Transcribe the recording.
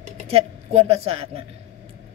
แชทกวนประสาทน่ะ